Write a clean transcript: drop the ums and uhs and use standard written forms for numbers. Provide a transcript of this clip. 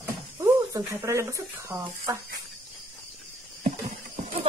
Chwng khai pore le bwswk thok pa.